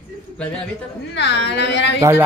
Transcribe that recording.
¿La hubiera visto? No, la hubiera visto.